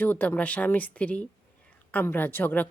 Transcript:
যেহেতু আমরা স্বামী স্ত্রী, আমরা ঝগড়া।